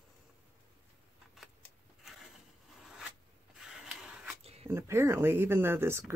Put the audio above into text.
And apparently, even though this